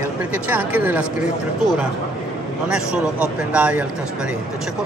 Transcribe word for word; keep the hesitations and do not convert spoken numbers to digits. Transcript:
Perché c'è anche della scheletratura, non è solo open dial trasparente, c'è.